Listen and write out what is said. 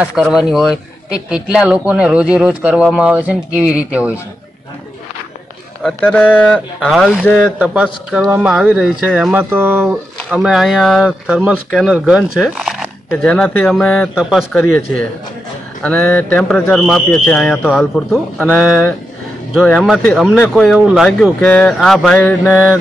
કરવાની હોય તે કેટલા લોકોને રોજે રોજ કરવામાં આવે છે અને કેવી રીતે હોય છે? અત્યારે હાલ જે તપાસ કરવામાં આવી રહી છે એમાં તો અમે અહીંયા thermal scanner gun છે કે જેનાથી અમે તપાસ કરીએ છીએ અને ટેમ્પરેચર માપીએ છીએ અહીંયા તો હાલ પૂરતું. અને જો એમાંથી અમને કોઈ એવું લાગ્યું કે આ ભાઈને